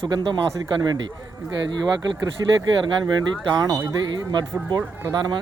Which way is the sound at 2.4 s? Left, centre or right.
Right.